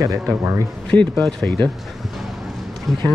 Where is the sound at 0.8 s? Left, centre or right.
Centre.